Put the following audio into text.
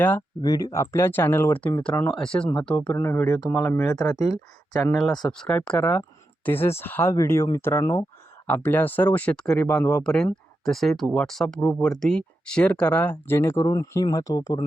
आपल्या चॅनलवरती मित्रांनो असेच महत्त्वपूर्ण व्हिडिओ तुम्हाला मिळत राहतील. चॅनलला सबस्क्राईब करा. तसेच हा व्हिडिओ मित्रांनो आपल्या सर्व शेतकरी बांधवापर्यंत तसेच व्हॉट्सअप ग्रुपवरती शेअर करा, जेणेकरून ही महत्त्वपूर्ण.